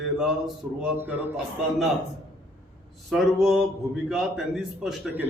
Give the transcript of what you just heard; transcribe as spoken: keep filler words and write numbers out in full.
ला सुरुवात करत असतानाच सर्व भूमिका त्यांनी स्पष्ट केली.